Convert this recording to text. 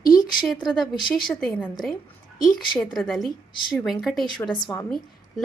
ಈ ಕ್ಷೇತ್ರದ ವಿಶೇಷತೆ ಏನಂದರೆ, ಈ ಕ್ಷೇತ್ರದಲ್ಲಿ ಶ್ರೀ ವೆಂಕಟೇಶ್ವರ ಸ್ವಾಮಿ,